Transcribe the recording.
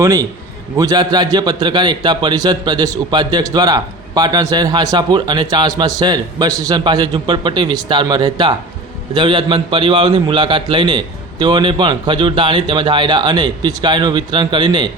સોની, ગુજરાત રાજ્ય પત્રકાર એકતા પરિષદ પ્રદેશ ઉપાધ્યક્ષ દ્વારા પાટણ શહેર હાંસાપુર અને ચાણસ્મા શહેર બસ સ્ટેશન પાસે ઝુંપડપટ્ટી વિસ્તારમાં રહેતા જરૂરિયાતમંદ પરિવારોની મુલાકાત લઈને તેઓને પણ ખજૂર, ધાણી તેમજ હાયડા અને પિચકારીનું વિતરણ કરીને.